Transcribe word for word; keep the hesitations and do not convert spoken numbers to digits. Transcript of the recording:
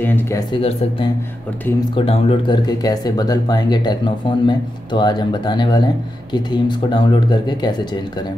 Change कैसे कर सकते हैं और थीम्स को डाउनलोड करके कैसे बदल पाएंगे टेक्नो फ़ोन में। तो आज हम बताने वाले हैं कि थीम्स को डाउनलोड करके कैसे चेंज करें।